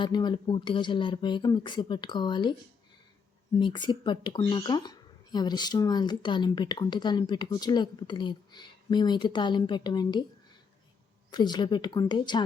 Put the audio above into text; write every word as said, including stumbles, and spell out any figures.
వాళ్ళు పూర్తిగా చల్లారిపోయాక మిక్సీ పట్టుకోవాలి. మిక్సీ పట్టుకున్నాక ఎవరిష్టం వాళ్ళది, తాలింపు పెట్టుకుంటే తాలింపు పెట్టుకోవచ్చు, లేకపోతే లేదు. మేమైతే తాలింపు పెట్టమండి, ఫ్రిడ్జ్లో పెట్టుకుంటే చాలా.